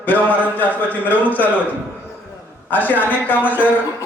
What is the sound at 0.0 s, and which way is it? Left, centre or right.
Speech, left.